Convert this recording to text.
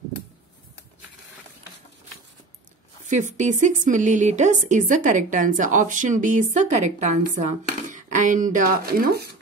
56 milliliters is the correct answer. Option B is the correct answer. And you know,